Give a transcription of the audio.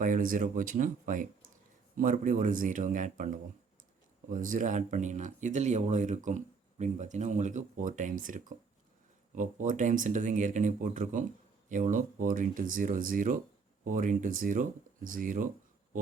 5ல் 0 போச்சுன்னா 5. மறுபடியும் ஒரு 0 இங்கே ஆட் பண்ணுவோம். ஒரு 0 ஆட் பண்ணிங்கன்னா இதில் எவ்வளோ இருக்கும் அப்படின்னு பார்த்தீங்கன்னா உங்களுக்கு 4 டைம்ஸ் இருக்கும். இப்போ 4 டைம்ஸ்ன்றது இங்கே ஏற்கனவே போட்டிருக்கோம். எவ்வளோ? 4 into 0 0, 4 into 0 0.